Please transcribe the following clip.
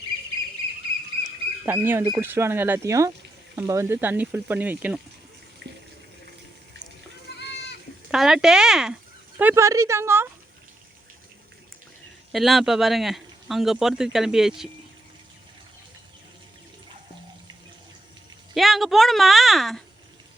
தண்ணியை வந்து குடிச்சிடுவானுங்க எல்லாத்தையும். நம்ம வந்து தண்ணி ஃபில் பண்ணி வைக்கணும். தலாட்டே போய் பறி தங்கம். எல்லாம் இப்போ பாருங்க, அங்கே போகிறதுக்கு கிளம்பியாச்சு. ஏன் அங்கே போகணுமா?